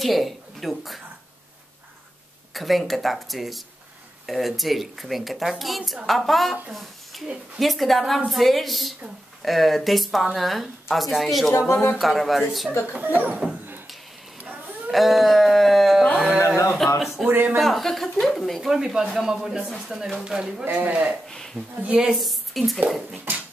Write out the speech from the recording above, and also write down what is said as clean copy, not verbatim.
Եթե դուք քվեն կտաք ձեզ, ձեր քվեն կտաք ինձ, ապա ես կդառնամ ձեր դեսպանը ազգային ժողովում, կառավարություն։ Ուրեմն կգտնենք մենք։ Որ մի պատգամավորն ասենց տներով գալի, ոչ։ Ես ինձ կգտնեք։